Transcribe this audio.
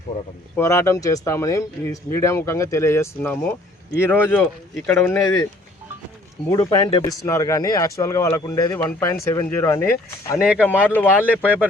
పోరాటం చేస్తామని ఈ మీడియా ముఖంగా తెలియజేస్తున్నాము. ఈరోజు ఇక్కడ ఉండేది 3.70 ఇస్తున్నారు, కానీ యాక్చువల్గా వాళ్ళకు ఉండేది 1.70 అని అనేక మార్లు వాళ్ళే పేపర్.